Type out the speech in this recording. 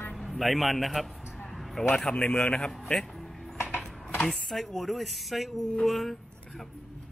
ไร้มันนะครับ แต่ว่าทำในเมืองนะครับ เอ๊ะ มีไส้อั่วด้วยไส้อั่วนะครับ